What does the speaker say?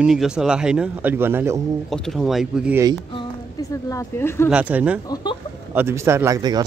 Unique जस्तो लागेन अलि भन्नाले, ओहो कस्तो ठाउँमा आइपुगेँ है। त्यस्तो त लाग्थ्यो। लाग्छ होइन, अझ बिस्तारै लाग्दै गर्छ।